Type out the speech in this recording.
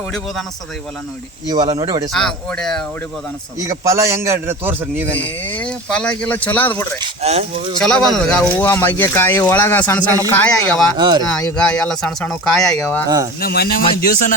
ಹೊಡಿಬೋದು ಅನಸ್ತದ ಈ ಹೊಲ ನೋಡಿ. ಈ ಹೊಲ ನೋಡಿ ಹೊಡಿಸ. ಹೊಡಿಬೋದು ಅನಸ್ತದ. ಈಗ ಫಲ ಹೆಂಗ ತೋರ್ಸ್ರಿ ನೀವೇನು. ಏ, ಫಲ ಗಿಲ ಚಲೋ ಅದ್ ಬಿಡ್ರಿ, ಚಲೋ ಬಂದದ. ಹೂವ, ಮಗ್ಗೆ, ಕಾಯಿ ಒಳಗ ಸಣ್ಣ ಸಣ್ಣ ಕಾಯಿ ಆಗ್ಯಾವ. ಈಗ ಎಲ್ಲ ಸಣ್ಣ ಸಣ್ಣ ಕಾಯಿ ಆಗ್ಯಾವ. ಮೊನ್ನೆ ದಿವಸ.